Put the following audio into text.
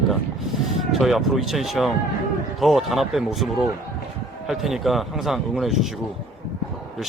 저희 앞으로 이천시청 더 단합된 모습으로 할 테니까 항상 응원해 주시고.